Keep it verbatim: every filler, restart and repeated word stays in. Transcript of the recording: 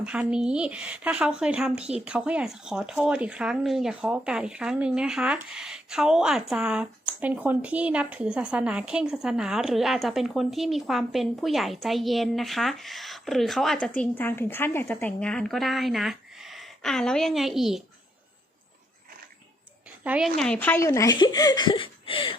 มพันธ์นี้ ถ้าเขาเคยทำผิดเขาก็อยากจะขอโทษอีกครั้งหนึ่งอยากขอโอกาสอีกครั้งหนึ่งนะคะ เขาอาจจะเป็นคนที่นับถือศาสนาเคร่งศาสนา หรืออาจจะเป็นคนที่มีความเป็นผู้ใหญ่ใจเย็นนะคะ หรือเขาอาจจะจริงจังถึงขั้นอยากจะแต่งงานก็ได้นะ อ่าแล้วยังไงอีก แล้วยังไงไพ่อยู่ไหน